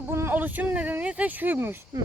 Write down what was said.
Bunun oluşum nedeni ise şuymuş.